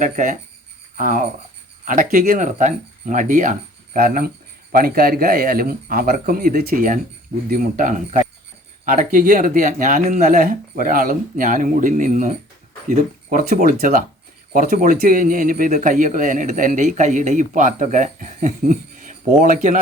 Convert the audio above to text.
ഒക്കെ അടയ്ക്കയ്ക്ക് നിർത്താൻ മടിയാണ്. കാരണം പണിക്കാർക്കായാലും അവർക്കും ഇത് ചെയ്യാൻ ബുദ്ധിമുട്ടാണ്. അടയ്ക്കയ്ക്ക് നിർത്തിയ ഞാൻ ഇന്നലെ ഒരാളും ഞാനും കൂടി നിന്ന് ഇത് കുറച്ച് പൊളിച്ചതാണ്. കുറച്ച് പൊളിച്ച് കഴിഞ്ഞപ്പോൾ ഇത് കൈയൊക്കെ വേദന എടുത്ത് എന്റെ ഈ കൈയുടെ ഈ പാർട്ടൊക്കെ പോളയ്ക്കണ.